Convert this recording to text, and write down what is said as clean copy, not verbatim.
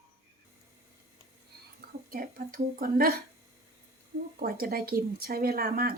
ขอแกะปลาทูก่อนเด้อ กว่าจะได้กินใช้เวลามาก